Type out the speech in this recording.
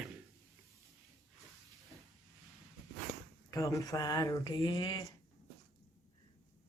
ท้องฟ้าดูดิ